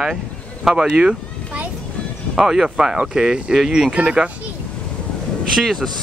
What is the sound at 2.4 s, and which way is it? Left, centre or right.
Speech, centre.